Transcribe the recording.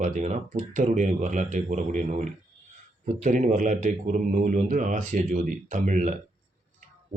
பார்த்தீங்கன்னா புத்தருடைய வரலாற்றை கூறக்கூடிய நூல். புத்தரின் வரலாற்றை கூறும் நூல் வந்து ஆசிய ஜோதி தமிழில்.